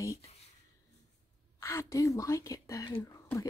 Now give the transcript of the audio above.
I do like it though. Look at